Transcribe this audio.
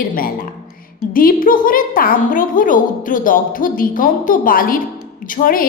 মেলা। দ্বিপ্রহরে তাম্রভ রৌদ্রদগ্ধ দিগন্ত বালির ঝড়ে।